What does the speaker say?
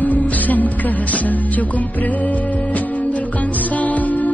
En casa, yo comprendo el cansancio.